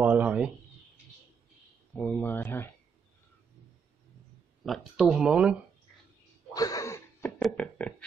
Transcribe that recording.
ល់ហើយអូយម៉ាយហើយដាច់ផ្ទុះហ្មងហ្នឹង។